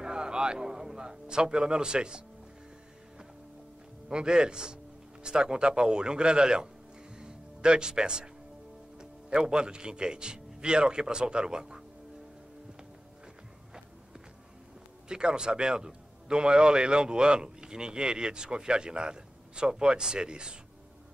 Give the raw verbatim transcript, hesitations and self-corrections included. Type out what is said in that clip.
Vai. São pelo menos seis. Um deles está com um tapa-olho, um grandalhão. Dutch Spencer. É o bando de Kincaid. Vieram aqui para assaltar o banco. Ficaram sabendo do maior leilão do ano e que ninguém iria desconfiar de nada. Só pode ser isso.